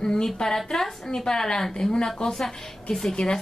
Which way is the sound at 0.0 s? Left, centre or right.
Left.